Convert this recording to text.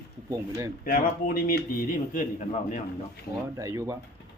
โป่งไปเลย แปลว่าปู่นิมิตดีที่มันขึ้นนี่คันเว้าแนวนี้เนาะ ขอได้อยู่บ่